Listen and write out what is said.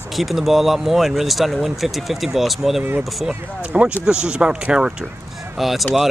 Keeping the ball a lot more and really starting to win 50-50 balls more than we were before. How much of this is about character? It's a lot.